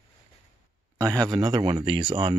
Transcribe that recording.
I have another one of these on